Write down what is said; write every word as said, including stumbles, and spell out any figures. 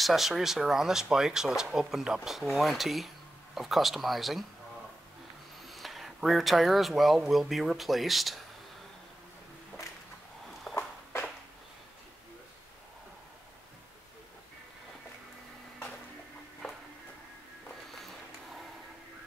Accessories that are on this bike, so it's opened up plenty of customizing. Rear tire as well will be replaced.